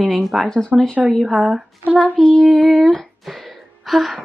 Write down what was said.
But I just want to show you her. I love you.